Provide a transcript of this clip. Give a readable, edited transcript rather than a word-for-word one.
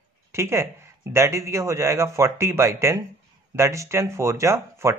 ठीक है, that is ये हो जाएगा 40 by 10, that is 10 4 जा 40।